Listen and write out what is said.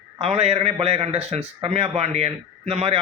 அவங்களாம் ஏற்கனவே பழைய கண்டஸ்டன்ஸ். ரம்யா பாண்டியன், இந்த மாதிரி.